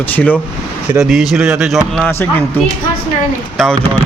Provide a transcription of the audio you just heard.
ছিল, সেটা দিয়েছিল যাতে জল না আসে, কিন্তু তাও জল।